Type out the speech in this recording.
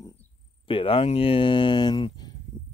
Bit onion.